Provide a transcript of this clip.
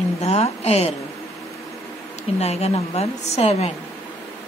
In the air. In आएगा number 7.